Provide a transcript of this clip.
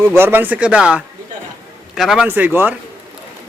ঘর ভাঙছে কেডা? কারা ভাঙছে এই ঘর?